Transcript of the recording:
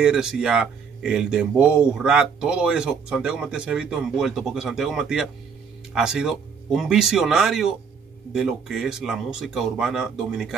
Tercia, el dembow, rap, todo eso. Santiago Matías se ha visto envuelto porque Santiago Matías ha sido un visionario de lo que es la música urbana dominicana.